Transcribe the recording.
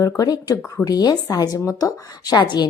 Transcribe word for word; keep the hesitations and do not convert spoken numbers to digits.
করে একটু ঘুরিয়ে সাইজ মতো সাজিয়ে।